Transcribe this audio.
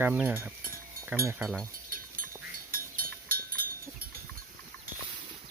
ล้ามเนื้อครับ กล้ามเนื้อขาหลัง